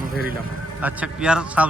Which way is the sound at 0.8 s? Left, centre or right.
Centre.